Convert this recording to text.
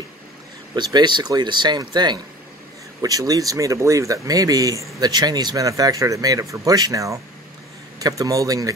Was basically the same thing, which leads me to believe that maybe the Chinese manufacturer that made it for Bushnell kept the molding